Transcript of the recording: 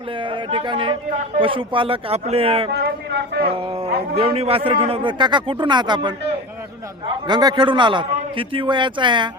या ठिकाणी पशुपालक आपले देवणी वासरे घेऊन आले. काका, कुठून आहात आपण? गंगाखेडून आलात. किती वयाचा आहे हा?